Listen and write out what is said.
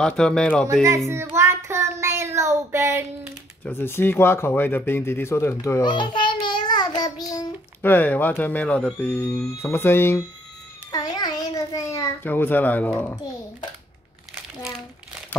Watermelon 我们在吃 watermelon 冰，就是西瓜口味的冰。弟弟说的很对哦。 Watermelon 的冰。对，watermelon 的冰，什么声音？好像的声音啊。救护车来了。对。好。